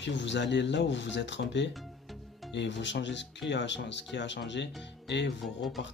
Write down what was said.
Puis vous allez là où vous vous êtes trompé et vous changez ce qui a changé et vous repartez.